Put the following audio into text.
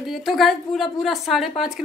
तो गाइस पूरा पूरा 5.5 किलो।